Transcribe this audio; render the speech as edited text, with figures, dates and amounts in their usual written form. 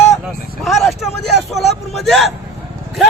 महाराष्ट्रामध्ये, या सोलापूरमध्ये.